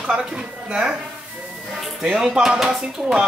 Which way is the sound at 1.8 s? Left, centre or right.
Centre.